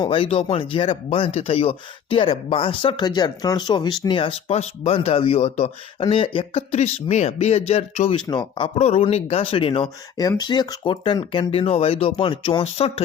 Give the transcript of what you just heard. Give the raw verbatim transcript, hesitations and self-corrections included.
વાયદો પણ જ્યારે બંધ થયો ત્યારે બાસઠ હજાર ત્રણસો વીસની આસપાસ બંધ આવ્યો હતો. અને એકત્રીસ મે બે હજાર ચોવીસનો આપણો રૂની ગાંસડીનો એમસીએક્સ કોટન કેન્ડીનો વાયદો પણ ચોસઠ.